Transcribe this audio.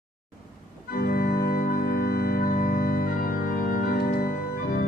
(no speech)